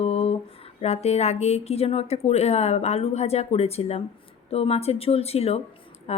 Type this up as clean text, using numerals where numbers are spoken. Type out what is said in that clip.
রাতের আগে কী যেন একটা করে আলু ভাজা করেছিলাম, তো মাছের ঝোল ছিল।